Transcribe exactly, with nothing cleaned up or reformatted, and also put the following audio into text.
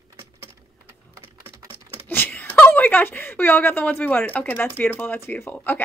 Oh my gosh, we all got the ones we wanted. Okay, that's beautiful, that's beautiful. Okay.